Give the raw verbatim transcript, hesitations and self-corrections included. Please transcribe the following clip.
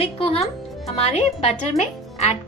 को हम हमारे बटर में ऐड।